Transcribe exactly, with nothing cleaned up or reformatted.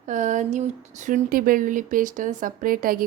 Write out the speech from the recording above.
ನೀವು ಶುಂಠಿ ಬೆಳ್ಳುಳ್ಳಿ ಪೇಸ್ಟನ್ನು ಸಪ್ರೇಟಾಗಿ.